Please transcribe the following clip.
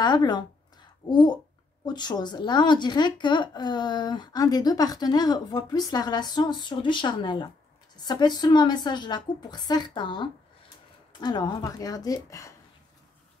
Ou autre chose. Là, on dirait que un des deux partenaires voit plus la relation sur du charnel. Ça peut être seulement un message de la coupe pour certains. Hein. Alors, on va regarder.